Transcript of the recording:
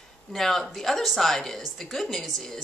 Now, the other side is, the good news is